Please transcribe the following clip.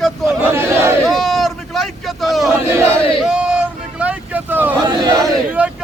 కార్మికుల ఐక్యత, కార్మికుల ఐక్యత.